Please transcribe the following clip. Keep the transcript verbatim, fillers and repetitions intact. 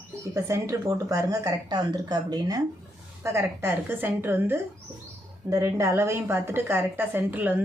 இப்போ சென்ட்ரு போட்டு பாருங்கள், கரெக்டாக வந்திருக்கு அப்படின்னு. இப்போ கரெக்டாக இருக்குது. சென்ட்ரு வந்து இந்த ரெண்டு அளவையும் பார்த்துட்டு கரெக்டாக சென்டரில் வந்து.